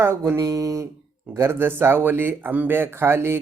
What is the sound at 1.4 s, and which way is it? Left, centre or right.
Speech, right.